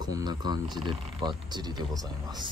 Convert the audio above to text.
こんな感じでバッチリでございます。